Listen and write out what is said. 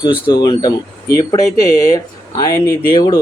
చూస్తూ ఉంటాము. ఎప్పుడైతే ఆయన్ని దేవుడు